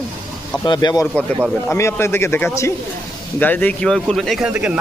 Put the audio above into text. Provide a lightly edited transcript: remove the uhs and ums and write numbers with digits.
আপনারা ব্যবহার করতে পারবেন। আমি আপনাদেরকে দেখাচ্ছি গাড়ি থেকে কীভাবে খুলবেন। এখান থেকে।